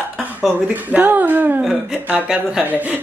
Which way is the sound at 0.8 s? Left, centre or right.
Right.